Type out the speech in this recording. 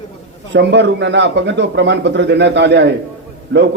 100 रुग्णांना अपंगत्व प्रमाणपत्र देण्यात आले आहे. लवकर.